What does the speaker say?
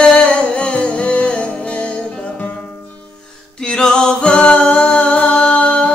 تیراور.